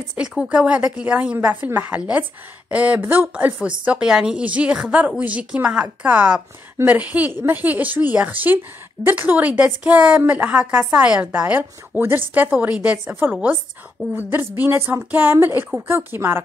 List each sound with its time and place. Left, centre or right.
0.2 s a woman's voice: centre; by 12.4 s right
12.4 s a woman's voice: centre
14.0 s a woman's voice: right